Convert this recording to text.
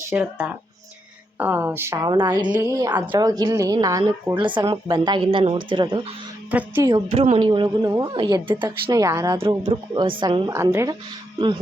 ಇರುತ್ತೆ. ಶ್ರಾವಣ ಇಲ್ಲಿ ಅದ್ರೊಳಗೆ ಇಲ್ಲಿ ನಾನು ಕೂಡಲ ಸಂಗಮಕ್ಕೆ ಬಂದಾಗಿಂದ ನೋಡ್ತಿರೋದು, ಪ್ರತಿಯೊಬ್ಬರು ಮನೆಯೊಳಗೂ ಎದ್ದ ತಕ್ಷಣ ಯಾರಾದರೂ ಒಬ್ಬರು ಸಂಗಮ ಅಂದರೆ.